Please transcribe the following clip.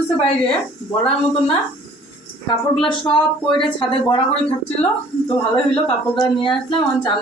বাইরে বলার মতো না, কাপড়গুলো সব পরে ছাদে গড়াগড়ি খাচ্ছিল, তো ভালোই হলো কাপড়গুলো নিয়ে আসলাম। এখন চান।